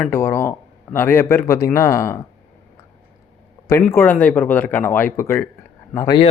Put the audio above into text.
வரும். நிறைய பேருக்கு பார்த்திங்கன்னா பெண் குழந்தை பிறப்பதற்கான வாய்ப்புகள் நிறைய.